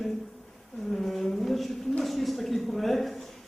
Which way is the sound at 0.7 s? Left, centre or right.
Centre.